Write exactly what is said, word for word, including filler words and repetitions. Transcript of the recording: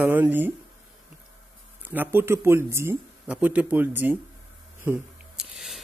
Allons lire. L'apôtre Paul dit, l'apôtre Paul dit, hmm,